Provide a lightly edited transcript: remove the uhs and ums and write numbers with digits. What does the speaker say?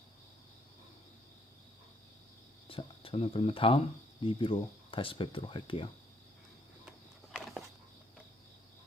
자, 저는 그러면 다음 리뷰로 다시 뵙도록 할게요.